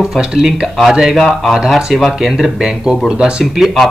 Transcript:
First link आ जाएगा, आधार सेवा केंद्र bank of Baroda. Simply.